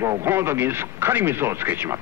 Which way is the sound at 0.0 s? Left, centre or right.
Right.